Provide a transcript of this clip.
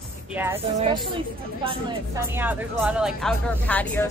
Yeah, it's especially fun when it's sunny out. There's a lot of like outdoor patio